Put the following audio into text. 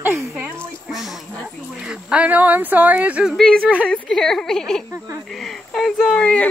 Family friendly. I know, I'm sorry. It's just bees really scare me. I'm sorry.